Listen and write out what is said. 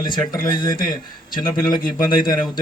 మళ్ళీ సెంట్రలైజ్ అయితే చిన్నపిల్లలకి ఇబ్బంది అయితే అనే.